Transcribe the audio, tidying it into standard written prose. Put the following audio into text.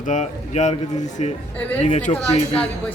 Da Yargı dizisi yine çok Evet, ne kadar güzel iyi bir bir.